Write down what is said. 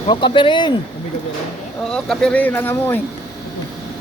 Oh, kape rin. Oo, kape rin ang amoy.